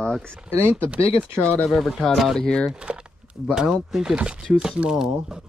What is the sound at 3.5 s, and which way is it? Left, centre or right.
Speech, centre.